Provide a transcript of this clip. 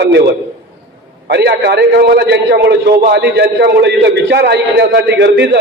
मान्यवर आणि या कार्यक्रमाला ज्यांच्यामुळे शोभा आली, ज्यांच्यामुळे इथं विचार ऐकण्यासाठी गर्दी.